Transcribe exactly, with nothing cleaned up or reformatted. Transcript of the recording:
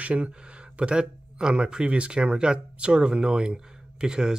But that on my previous camera got sort of annoying because